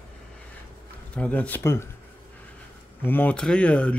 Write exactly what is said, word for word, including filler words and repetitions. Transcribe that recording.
Attendez un petit peu. Vous montrer euh,